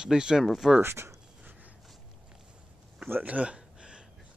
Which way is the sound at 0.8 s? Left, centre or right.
Right.